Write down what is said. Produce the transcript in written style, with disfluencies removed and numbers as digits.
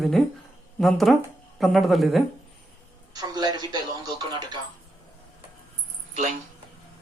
ನಂತರ ಕನ್ನಡದಲ್ಲಿದೆ. From Gladavit Bailongal, Karnataka. Blank.